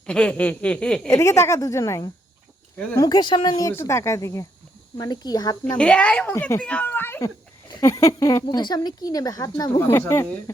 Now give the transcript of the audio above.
এদিকে তাকা দুজনাই, মুখের সামনে নিয়ে একটু তাকা এদিকে। মানে কি হাত না মুখের সামনে কি নেবে? হাত না মুখ?